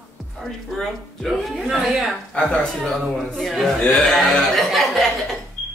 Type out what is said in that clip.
Are you for real? Yeah. No, yeah. I thought I see the other ones. Yeah. Yeah.